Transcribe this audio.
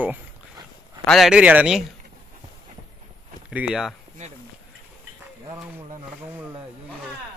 ராஜா எடுக்கிறியாடா? நீ எடுக்கிறியா? ஏறவும் முடியல, நடக்கவும் முடியல. ஐயோ.